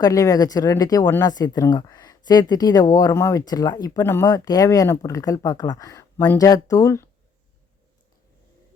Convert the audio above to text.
கடலையும் வேக வச்சு ரெண்டுத்தையும் ஒன்றா சேர்த்துருங்க. சேர்த்துட்டு இதை ஓரமாக வச்சிடலாம். இப்போ நம்ம தேவையான பொருட்கள் பார்க்கலாம். மஞ்சாத்தூள்,